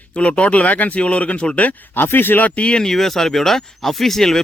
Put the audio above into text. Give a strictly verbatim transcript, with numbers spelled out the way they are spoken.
இவ்வளோ total vacancy இவ்வளோ இருக்குன்னு சொல்லிட்டு அஃபிஷியலாக டிஎன்யூஎஸ்ஆர்பியோட அஃபிஷியல்.